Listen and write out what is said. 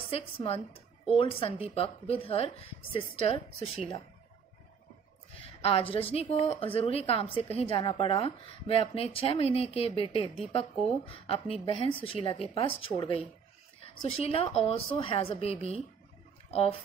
6-month-old son Deepak with her sister Sushila. आज रजनी को ज़रूरी काम से कहीं जाना पड़ा। वह अपने 6 महीने के बेटे दीपक को अपनी बहन सुशीला के पास छोड़ गई। Sushila also has a baby of